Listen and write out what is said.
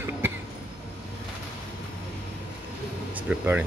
He's preparing.